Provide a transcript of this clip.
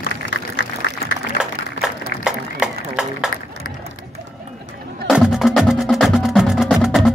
Back in the cold.